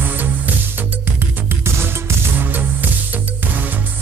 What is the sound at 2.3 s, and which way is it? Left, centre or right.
Music, right.